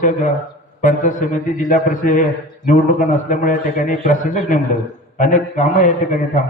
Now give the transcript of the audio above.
पंचायत समिती, जिल्हा परिषद निवडणुका नसल्यामुळे या ठिकाणी प्रशासक नेमलं, अनेक कामं या ठिकाणी थांबली.